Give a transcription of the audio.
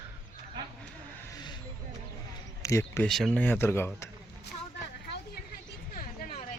एक पेशंट नाही आहे तर गावात.